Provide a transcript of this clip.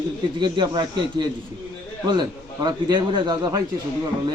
Ticket দিয়ে আমরা আটকে দিয়ে দিছি, বুঝলেন? ওরা পিঠাই মুড়ে যা যা পাইছে সেগুলো।